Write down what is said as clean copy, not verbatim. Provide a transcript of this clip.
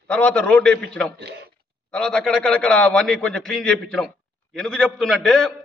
తర్వాత రోడ్డు వేయించినాం. తర్వాత అక్కడక్కడక్కడ అవన్నీ కొంచెం క్లీన్ చేయించినాం. ఎందుకు చెప్తున్నంటే